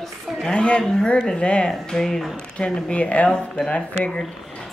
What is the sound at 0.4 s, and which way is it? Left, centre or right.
Speech, centre.